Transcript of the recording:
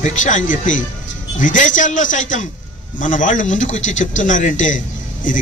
భిక్ష అని చెప్పి విదేశాల్లో సైతం మన వాళ్ళు ముందుకు వచ్చి చెప్తున్నారంటే ఇది.